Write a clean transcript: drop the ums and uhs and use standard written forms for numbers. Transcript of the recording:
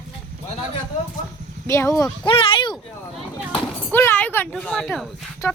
બે હું કોણ લાયું? કોણ લાયું ઘંટુ માટે?